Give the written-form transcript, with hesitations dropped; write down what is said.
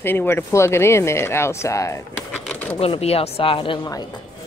Anywhere to plug it in at outside. I'm going to be outside in like